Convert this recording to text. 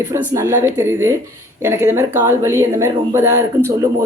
Difference நல்லாவே தெரியுது. எனக்கு இதே மாதிரி கால் வலி இந்த மாதிரி ரொம்ப இதாக இருக்குன்னு சொல்லும் போது.